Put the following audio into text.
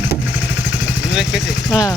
నువ్వు ఎక్కేసి.